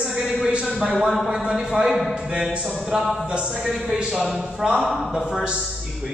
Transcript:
Second equation by 1.25, then subtract the second equation from the first equation.